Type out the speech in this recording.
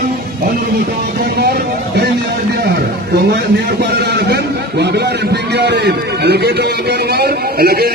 Honorable Tɔŋ Akɔn Ŋɔr, ke nhiaar diäär, ku nhiaar kuat raan ëbɛ̈n, wa bï la rin piŋ diäär en, ala ke Tɔŋ Akɔn Ŋɔr, ala ke.